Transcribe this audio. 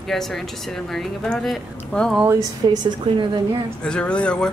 You guys are interested in learning about it? Well, Ollie's face is cleaner than yours. Is it really? I wipe